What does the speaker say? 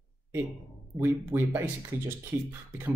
We basically just keep becoming.